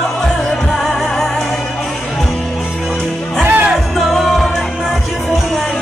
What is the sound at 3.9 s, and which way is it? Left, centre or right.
Music, centre.